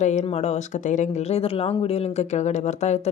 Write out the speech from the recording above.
ಏನು ಮಾಡೋ ಅವಶ್ಯಕತೆ ಇರಂಗಿಲ್ಲ ರೀ. ಇದ್ರ long video link ಕೆಳಗಡೆ ಬರ್ತಾ ಇರ್ತದೆ.